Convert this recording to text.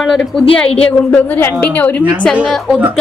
ഒരു പുതിയ ഐഡിയ കൊണ്ടുവന്ന് രണ്ടിനെ ഒരുമിച്ച് അങ്ങ് ഒതുക്കാൻ.